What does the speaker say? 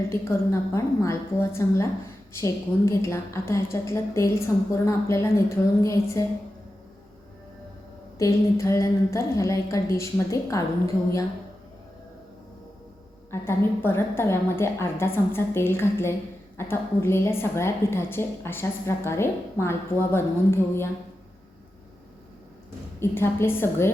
पलटी करून आपण मालपुआ चांगला शेकवून घेतला. आता ह्याच्यातलं तेल संपूर्ण आपल्याला निथळून घ्यायचं आहे. तेल निथळल्यानंतर ह्याला एका डिशमध्ये काढून घेऊया. आता मी परत तव्यामध्ये अर्धा चमचा तेल घातलं आहे. आता उरलेल्या सगळ्या पिठाचे अशाच प्रकारे मालपुआ बनवून घेऊया. इथे आपले सगळे